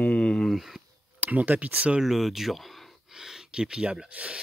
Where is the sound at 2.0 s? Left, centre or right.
Centre.